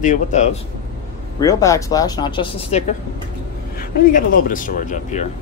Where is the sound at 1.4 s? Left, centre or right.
Centre.